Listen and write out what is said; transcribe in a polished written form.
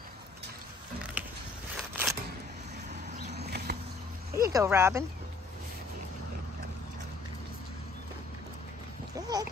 Here you go, Robin. Go ahead.